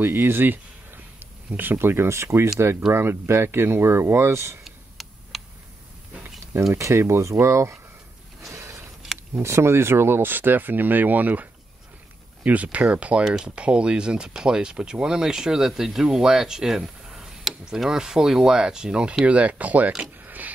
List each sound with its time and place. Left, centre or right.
0.0 s a sound: right
1.5 s speech: right
2.0 s speech: right
4.6 s a sound: centre
6.8 s speech: right
8.5 s vehicle: right
9.3 s speech: right
12.4 s speech: right
19.9 s a sound: right